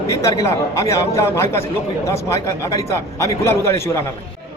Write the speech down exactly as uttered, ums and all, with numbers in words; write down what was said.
तीन तारखेला आम्ही आमच्या महाविकास लोकविकास महाआघाडीचा आम्ही गुलाल उधळल्याशिवाय राहणार नाही.